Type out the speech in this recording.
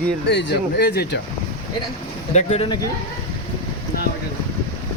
এই যে এটা দেখতো, এটা নাকি? না, ওইটা।